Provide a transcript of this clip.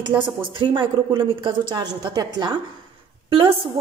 इथला सपोज 3 मायक्रोकुलम इतका जो चार्ज होता त्यातला प्लस.